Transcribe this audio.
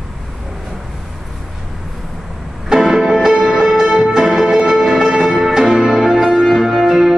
(no speech)